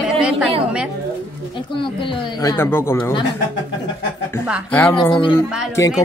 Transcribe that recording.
Me reta comer. Es como que lo de A mí tampoco me gusta. Va. Hagamos un... ¿Quién